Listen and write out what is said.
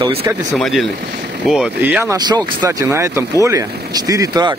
Металлоискатель самодельный. Вот. И я нашел, кстати, на этом поле 4 тракта.